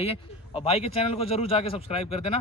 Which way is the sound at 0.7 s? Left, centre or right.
Left.